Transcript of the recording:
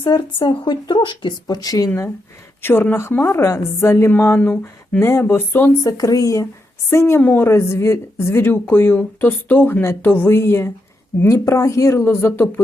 Серце хоч трошки спочине. Чорна хмара з-за ліману небо, сонце криє, синє море звірюкою то стогне, то виє, Дніпра гірло затопило.